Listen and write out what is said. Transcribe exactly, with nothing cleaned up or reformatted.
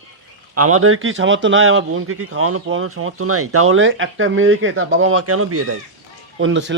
আমাদের কি সামর্থ্য নাই? আমার বোনকে কি খাওয়ানো পড়ানোর সামর্থ্য নাই? তাহলে একটা মেয়েকে তার বাবা মা কেন বিয়ে দেয় অন্য ছেলে?